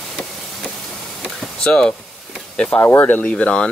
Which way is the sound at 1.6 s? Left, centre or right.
Left.